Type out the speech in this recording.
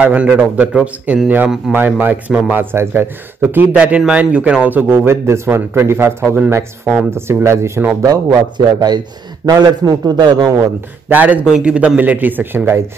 500 of the troops in my maximum mass size, guys. So keep that in mind. You can also go with this one, 25,000 max from the civilization of the Huaxia, guys. Now let's move to the other one, that is going to be the military section, guys.